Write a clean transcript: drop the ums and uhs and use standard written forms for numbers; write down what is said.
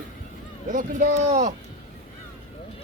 내가 끈다.